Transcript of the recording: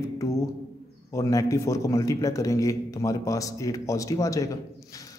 2 और -4 को मल्टीप्लाई करेंगे तो हमारे पास 8 पॉजिटिव आ जाएगा।